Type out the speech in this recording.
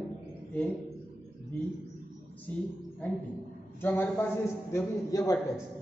A B C and D। जो हमारे पास ये देखो, ये वर्टेक्स।